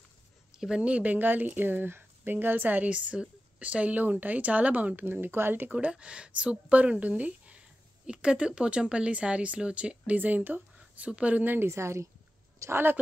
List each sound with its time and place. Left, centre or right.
0.5 s speech: centre; by 5.7 s right
5.7 s speech: right
10.1 s speech: right
10.8 s speech: centre; by 11.7 s right
11.7 s a woman's voice: right